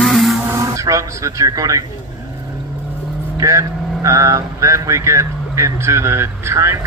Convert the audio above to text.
Runs that you're going to get, and then we get into the time.